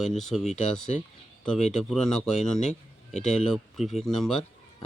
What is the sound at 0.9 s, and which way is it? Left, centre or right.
Speech, left.